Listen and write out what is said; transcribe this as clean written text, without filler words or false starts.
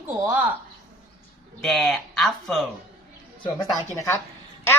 果 Der Apfel ส่วนภาษาอังกฤษนะครับ